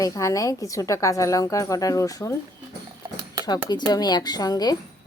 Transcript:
এখানে কিছুটা কাঁচা লঙ্কা, কটা রসুন, সব কিছু আমি একসঙ্গে।